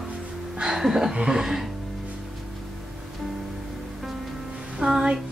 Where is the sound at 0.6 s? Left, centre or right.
Centre.